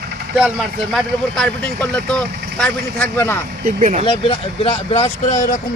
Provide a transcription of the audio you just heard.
তেল মারছে। মাটির উপর কার্পেটিং করলে তো কার্পেটিং থাকবে না, টিকবে না। ব্রাশ করে এরকম।